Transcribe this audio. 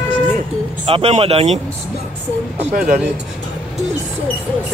Appelle-moi Dani. Appelle Dani.